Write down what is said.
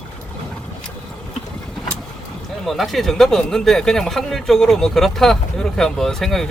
그냥 뭐 낚시의 정답은 없는데 그냥 뭐 확률적으로 뭐 그렇다 이렇게 한번 생각해.